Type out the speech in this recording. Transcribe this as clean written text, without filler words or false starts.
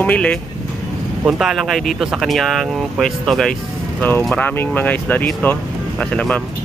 Bumili, punta lang kayo dito sa kaniyang pwesto, guys. So maraming mga isda dito. Sila ma'am.